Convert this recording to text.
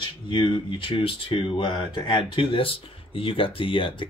You choose to add to this. You got the